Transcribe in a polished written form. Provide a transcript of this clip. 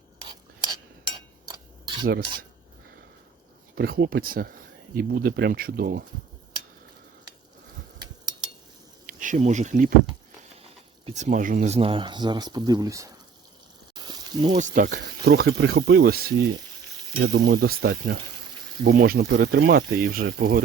Зараз прихопиться і буде прям чудово. Ще може хліб підсмажу, не знаю. Зараз подивлюсь. Ну ось так. Трохи прихопилось і, я думаю, достатньо. Бо можна перетримати і вже.